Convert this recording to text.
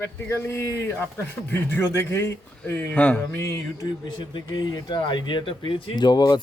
Practically আপনার video দেখেই আমি ইউটিউব ইসের থেকেই এটা আইডিয়াটা পেয়েছি। জবা গাছ।